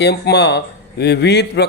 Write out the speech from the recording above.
કેમ્પમાં વિવિધ.